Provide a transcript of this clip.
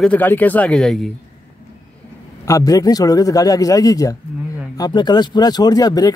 तो गाड़ी कैसे आगे जाएगी? आप ब्रेक नहीं छोड़ोगे तो गाड़ी आगे जाएगी क्या? नहीं जाएगी। आपने क्लच पूरा छोड़ दिया, ब्रेक।